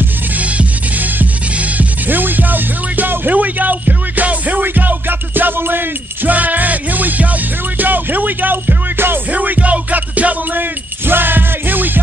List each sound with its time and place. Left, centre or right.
0.4 s music: right
9.3 s music: right